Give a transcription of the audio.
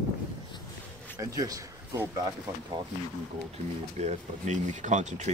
And just go back if I'm talking, you can go to me a bit, but mainly concentrate.